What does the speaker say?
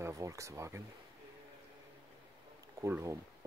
فولكس فاغن كلهم.